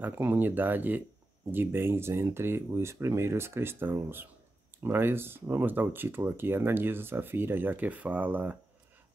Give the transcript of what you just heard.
A comunidade de bens entre os primeiros cristãos. Mas vamos dar o título aqui, Ananias e Safira, já que fala.